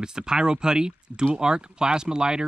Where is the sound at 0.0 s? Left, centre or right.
Right.